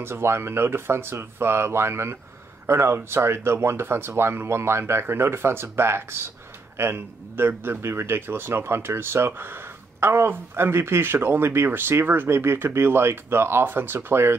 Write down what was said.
Lineman, no defensive lineman, or no, sorry, the one defensive lineman, one linebacker, no defensive backs, and there'd be ridiculous, no punters. So I don't know if MVP should only be receivers. Maybe it could be like the offensive player.